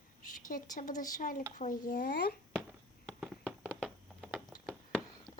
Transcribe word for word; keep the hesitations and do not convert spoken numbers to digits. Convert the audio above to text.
Şu ketçabı da şöyle koyayım.